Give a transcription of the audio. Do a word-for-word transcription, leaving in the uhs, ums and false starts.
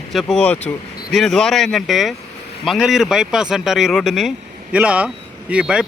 చెప్పుకోవచ్చు. దీని ద్వారా ఏంటంటే మంగళగిరి బైపాస్ అంటారు ఈ రోడ్డుని. ఇలా ఈ బై.